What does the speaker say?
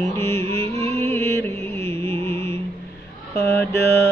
Diri pada.